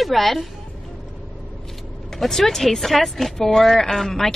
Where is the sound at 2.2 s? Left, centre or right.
Centre.